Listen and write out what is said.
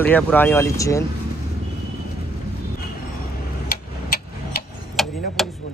रही है पुरानी वाली चेन लग रही ना पूरी सोने।